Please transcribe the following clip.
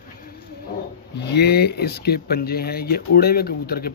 ये इसके पंजे हैं, ये उड़े हुए कबूतर के।